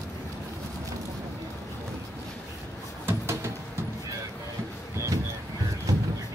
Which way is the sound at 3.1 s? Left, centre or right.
Right.